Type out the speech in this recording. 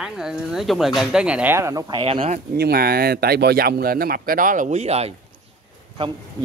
Nói chung là gần tới ngày đẻ là nó phè nữa, nhưng mà tại bò dòng là nó mập cái đó là quý rồi. Không.